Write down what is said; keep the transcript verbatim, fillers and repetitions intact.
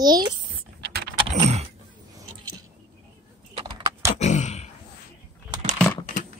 Yes.